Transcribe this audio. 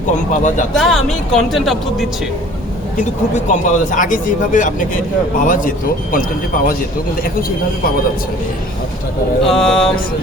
কম পাওয়া যাচ্ছে। না, আমি কন্টেন্ট আপলোড দিচ্ছি। কিন্তু খুবই কম পাওয়া যাচ্ছে। আগে যেভাবে আপনাকে পাওয়া যেত, কন্টেন্টে পাওয়া যেত, কিন্তু এখন সেইভাবে পাওয়া যাচ্ছে না।